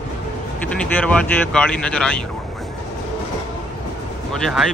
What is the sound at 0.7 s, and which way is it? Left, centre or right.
A man's voice, centre.